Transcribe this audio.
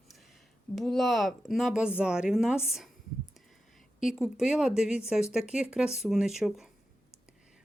Була на базарі в нас і купила, дивіться, ось таких красунечок.